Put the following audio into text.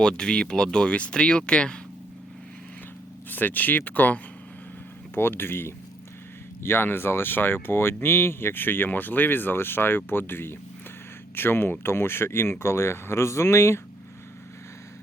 По дві плодові стрілки. Все чітко, по дві. Я не залишаю по одній, якщо є можливість, залишаю по дві. Чому? Тому що інколи гризуни.